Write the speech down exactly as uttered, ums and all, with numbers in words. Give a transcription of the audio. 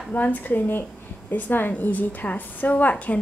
One's clinic is not an easy task. So what can